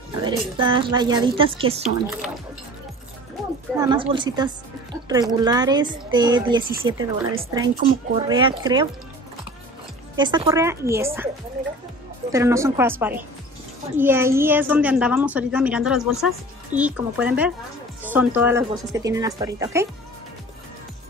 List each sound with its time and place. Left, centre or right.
0.2 s speech: centre
3.4 s music: centre
3.7 s speech: centre
10.1 s speech: centre
12.3 s a woman's voice: centre